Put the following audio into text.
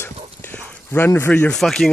Run for your fucking